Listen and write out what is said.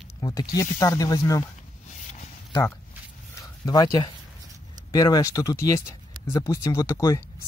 Вот такие петарды возьмем. Так, давайте первое, что тут есть, запустим вот такой.